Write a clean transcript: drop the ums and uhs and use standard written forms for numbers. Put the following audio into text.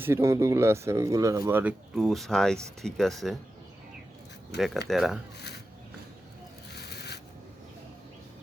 টমেটোগুলো আছে ওইগুলোর আবার একটু সাইজ ঠিক আছে, বেকাতেরা।